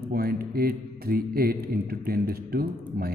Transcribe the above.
0.838 into 10 raise to.